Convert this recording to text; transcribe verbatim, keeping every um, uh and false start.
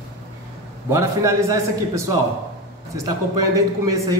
Bora finalizar isso aqui, pessoal. Você está acompanhando desde o começo aí.